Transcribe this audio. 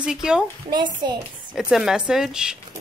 Ezekiel? Message. It's a message?